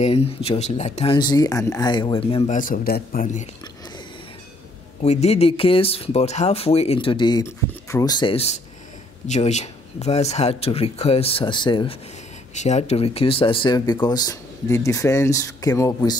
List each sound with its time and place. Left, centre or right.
0.0 s speech: centre
5.0 s speech: left